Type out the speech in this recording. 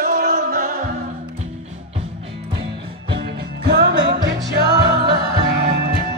Come and get your love.